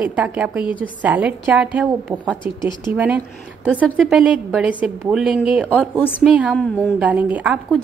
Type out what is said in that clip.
ताकि आपका ये जो सैलेड चाट है वो बहुत ही टेस्टी बने। तो सबसे पहले एक बड़े से बोल लेंगे और उसमें हम मूंग डालेंगे। आपको।